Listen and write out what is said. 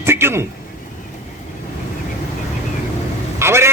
അവരെ.